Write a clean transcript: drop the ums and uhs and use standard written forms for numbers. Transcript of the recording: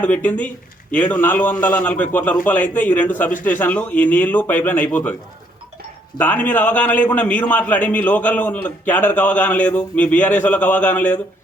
పెట్టింది 440 కోట్ల రూపాయలు అయితే ఈ రెండు సబ్ స్టేషన్లు, ఈ నీళ్లు, పైప్ లైన్ అయిపోతుంది. దాని మీద అవగాహన లేకుండా మీరు మాట్లాడి, మీ లోకల్ క్యాడర్కి అవగాహన లేదు, మీ బీఆర్ఎస్ వాళ్ళకి అవగాహన లేదు.